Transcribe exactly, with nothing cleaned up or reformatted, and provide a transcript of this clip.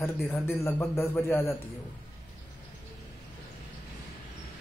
हर दिन हर दिन लगभग दस बजे आ जाती है वो।